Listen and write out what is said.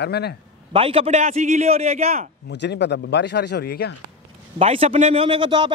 यार मैंने। भाई कपड़े ऐसे ही गीले हो रहे हैं क्या? मुझे नहीं पता, बारिश वारिश हो रही है क्या? भाई सपने में हो मेरे को तो आप।